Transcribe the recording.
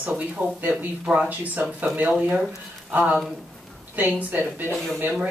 So we hope that we've brought you some familiar things that have been in your memory.